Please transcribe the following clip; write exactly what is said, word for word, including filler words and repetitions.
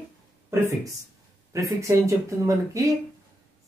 Prefix. Prefix ఏం చెప్తుంది మనకి?